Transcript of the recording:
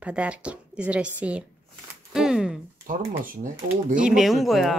Подарки из России. 다른 맛이네. 오, 매운 이 매운 거야.